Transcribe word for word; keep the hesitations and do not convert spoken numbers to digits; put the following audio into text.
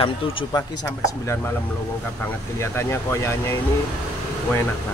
Jam tujuh pagi sampai sembilan malam, lengkap banget kelihatannya koyanya ini enak banget.